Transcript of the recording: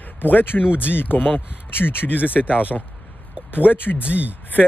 Pourrais-tu nous dire comment tu utilises cet argent? Pourrais-tu dire, faire